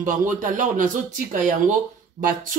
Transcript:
Yango te. Alors nazotika yango.